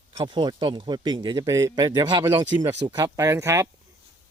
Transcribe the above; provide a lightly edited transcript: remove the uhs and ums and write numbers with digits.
ข้าวโพดต้มข้าวโพดปิ้งเดี๋ยวจะไปเดี๋ยวพาไปลองชิมแบบสุกครับไปกันครับ